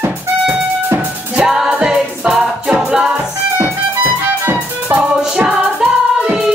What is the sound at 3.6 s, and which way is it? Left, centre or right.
Music, right.